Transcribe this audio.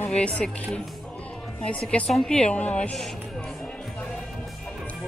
Vamos ver esse aqui. Esse aqui é só um peão, eu acho.